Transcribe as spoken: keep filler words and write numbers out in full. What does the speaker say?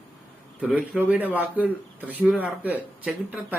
സുരേഷ് ഗോപിയുടെ വാക്കുകൾ തൃശൂരുകാർക്ക് ചെകിട്ട.